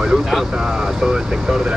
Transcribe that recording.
Lucho, está todo el sector de la